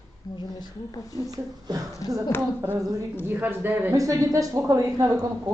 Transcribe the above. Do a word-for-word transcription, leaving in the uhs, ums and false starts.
Може, не слухати? Ну, це закон раз у рік. Їх аж дев'ять. Ми сьогодні теж слухали їх на виконкомі.